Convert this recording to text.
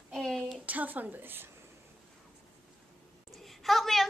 A telephone booth. Help me, I'm